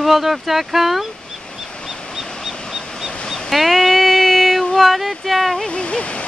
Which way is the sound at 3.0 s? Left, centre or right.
Centre.